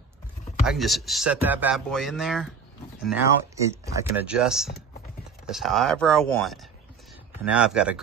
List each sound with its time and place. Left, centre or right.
0.7 s speech: centre